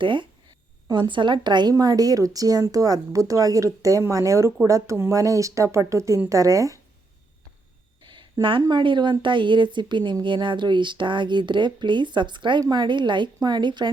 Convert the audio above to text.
ಒಂದು ಸಲ ಟ್ರೈ ಮಾಡಿ, ರುಚಿಯಂತೂ ಅದ್ಭುತವಾಗಿರುತ್ತೆ. ಮನೆಯವರು ಕೂಡ ತುಂಬಾ ಇಷ್ಟಪಟ್ಟು ತಿಂತಾರೆ. ನಾನು ಮಾಡಿರುವಂಥ ಈ ರೆಸಿಪಿ ನಿಮಗೇನಾದರೂ ಇಷ್ಟ ಆಗಿದ್ದರೆ ಪ್ಲೀಸ್ ಸಬ್ಸ್ಕ್ರೈಬ್ ಮಾಡಿ, ಲೈಕ್ ಮಾಡಿ ಫ್ರೆಂಡ್ಸ್.